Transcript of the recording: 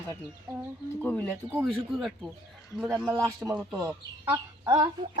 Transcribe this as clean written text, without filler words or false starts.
কাটবো। তুই কবি না, তুই কবি শুকুর কাটবো, আমার লাস্টে মারবো তো।